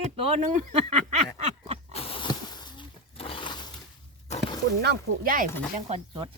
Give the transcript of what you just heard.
ตัวหนึ่ง คุณน้องผู้ใหญ่ผมจังคนสด